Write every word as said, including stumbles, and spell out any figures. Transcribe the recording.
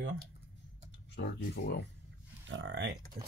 Starkey foil. All right. Let's